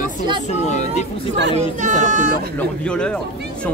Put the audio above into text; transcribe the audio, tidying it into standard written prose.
Sont défoncés par la justice alors que leurs violeurs sont